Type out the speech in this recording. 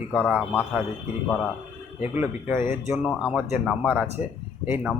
করা, মাথা বিক্রি করা, এগুলো বিক্রি। এর জন্য আমার যে নাম্বার আছে, এই নাম্বার।